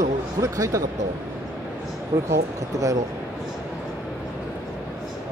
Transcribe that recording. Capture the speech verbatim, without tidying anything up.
これ買いたかったわ。これ買おう、買って帰ろう。